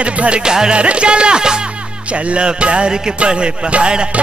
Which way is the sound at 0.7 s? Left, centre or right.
Right.